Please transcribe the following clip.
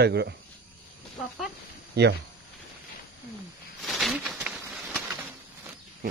Papat. Iya.